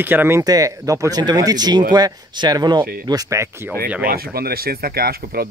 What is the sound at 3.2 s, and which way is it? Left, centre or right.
Speech, right.